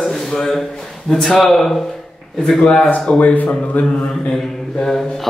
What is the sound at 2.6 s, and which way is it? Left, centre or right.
Mantra, left.